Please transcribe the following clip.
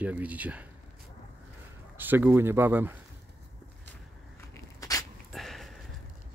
Jak widzicie. Szczegóły niebawem.